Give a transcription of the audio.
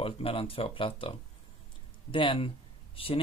Mellan två plattor. Den.